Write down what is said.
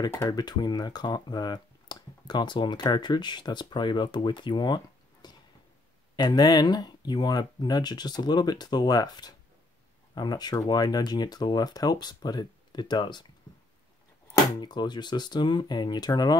Card between the console and the cartridge. That's probably about the width you want. And then you want to nudge it just a little bit to the left. I'm not sure why nudging it to the left helps, but it does. And then you close your system and you turn it on.